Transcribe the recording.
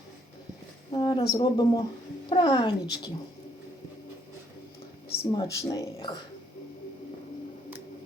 Зараз робимо пранічки смачних.